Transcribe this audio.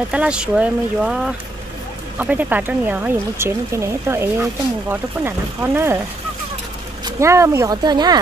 Ta là suối mới vô ở bên đây bà cho nhà họ dùng một chuyện thì này tôi ấy cho một gói cho con nào nó khó nữa nhá, một giỏ tôi nhá.